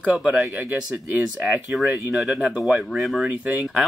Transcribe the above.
up, but I guess it is accurate. You know, it doesn't have the white rim or anything. I